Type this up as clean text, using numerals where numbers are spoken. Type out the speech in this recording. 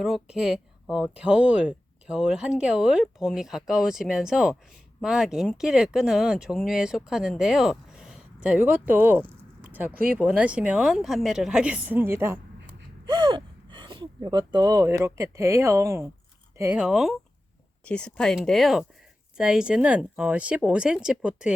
이렇게 겨울, 한겨울, 봄이 가까워지면서 막 인기를 끄는 종류에 속하는데요. 자, 이것도 자, 구입 원하시면 판매를 하겠습니다. 이것도 이렇게 대형 디스파인데요. 사이즈는 15cm 포트에.